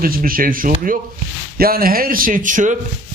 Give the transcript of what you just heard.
Hiçbir şeyin şuuru yok. Yani her şey çöp.